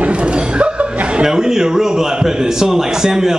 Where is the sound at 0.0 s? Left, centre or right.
Right.